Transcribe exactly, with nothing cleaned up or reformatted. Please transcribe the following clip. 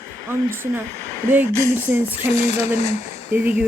Amcasına buraya gelirseniz kellenizi alırım dediği gibi.